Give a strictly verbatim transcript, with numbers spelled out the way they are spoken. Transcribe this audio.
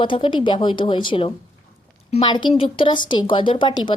পতাকাটি ব্যবহৃত হয়েছিল। মার্কিন যুক্তরাষ্ট্রে গদর পার্টি।